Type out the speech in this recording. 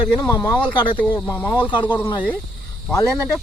కానీ మా మామూలు కాడ అయితే మా మామూలు కాడ కూడా ఉన్నాయి. వాళ్ళు ఏంటంటే.